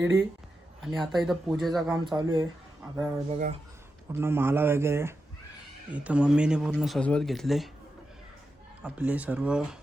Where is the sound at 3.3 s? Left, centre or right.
Right.